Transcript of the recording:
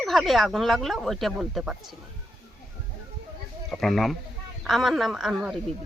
কিভাবে আগুন লাগলো ওইটা বলতে পারছি না। আপনার নাম? আমার নাম আনোয়ারি বিবি।